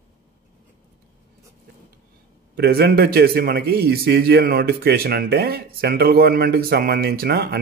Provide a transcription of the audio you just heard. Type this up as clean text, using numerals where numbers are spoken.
present వచ్చేసి మనకి ఈ CGL notification అంటే సెంట్రల్ గవర్నమెంట్కి సంబంధించిన